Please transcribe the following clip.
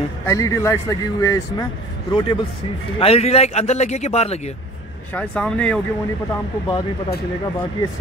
LED lights लगी हुई है इसमें, रोटेबल seat. LED light अंदर लगी है कि बाहर लगी है? शायद सामने ही होगी, वो नहीं पता हमको, बाद में पता चलेगा। बाकी ये।